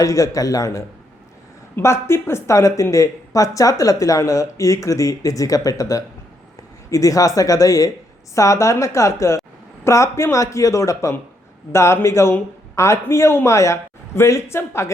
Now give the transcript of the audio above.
നാഴികക്കല്ലാണ്. ഭക്തി പ്രസ്ഥാനത്തിന്റെ പശ്ചാത്തലത്തിലാണ് ഈ കൃതി രചിക്കപ്പെട്ടത്. ഇതിഹാസ കഥയെ സാധാരണക്കാർക്ക് പ്രാപ്യമാക്കിയതോടൊപ്പം ധാർമ്മികവും ആത്മീയവുമായ വെളിച്ചം.